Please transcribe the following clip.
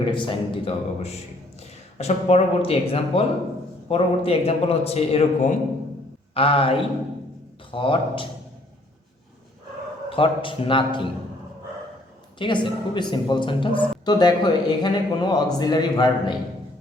Sign দিতে হবে অবশ্যই। আসলে পরবর্তী এক্সাম্পল হচ্ছে এরকম, I thought nothing. ঠিক আছে, খুবই সিম্পল সেন্টেন্স। তো দেখো, এখানে কোনো অক্সিলারি ভার্ব নেই।